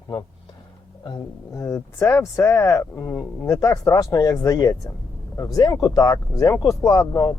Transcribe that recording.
Це все не так страшно, як здається. Взимку так, взимку складно.